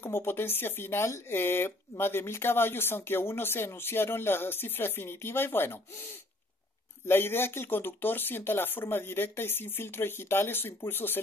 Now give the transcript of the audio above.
Como potencia final más de 1000 caballos, aunque aún no se anunciaron la cifra definitiva. Y bueno, la idea es que el conductor sienta la forma directa y sin filtros digitales su impulsos.